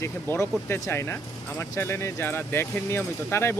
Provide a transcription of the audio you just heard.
দেখে বড় করতে চাই না। আমার চ্যানেলে যারা দেখেন নিয়মিত তারাই।